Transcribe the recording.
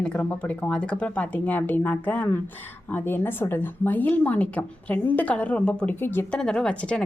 எனக்கு ரொம்ப பிடிக்கும். அதுக்கப்புறம் பார்த்தீங்க அப்படின்னாக்க அது என்ன சொல்கிறது, மயில் மாணிக்கம், ரெண்டு கலரும் ரொம்ப பிடிக்கும். எத்தனை தடவை வச்சுட்டு எனக்கு.